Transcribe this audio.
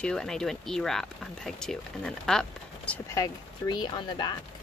2, and I do an E-wrap on peg 2, and then up to peg 3 on the back.